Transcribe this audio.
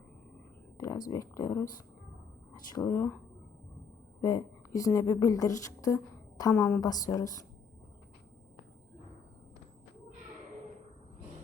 Biraz bekliyoruz. Açılıyor. Ve yüzüne bir bildiri çıktı. Tamamı basıyoruz.